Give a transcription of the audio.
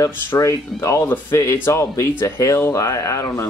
up straight. All the fit, it's all beat to hell. I don't know.